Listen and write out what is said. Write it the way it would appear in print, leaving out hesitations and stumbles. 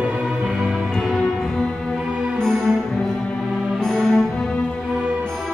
(no speech)